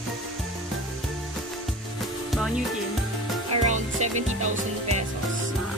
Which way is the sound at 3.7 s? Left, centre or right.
Right.